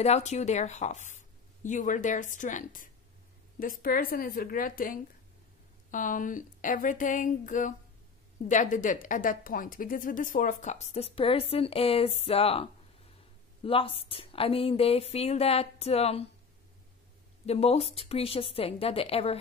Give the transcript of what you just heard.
Without you, they are half. You were their strength. This person is regretting everything that they did at that point, because with this Four of Cups, this person is lost. I mean, they feel that the most precious thing that they ever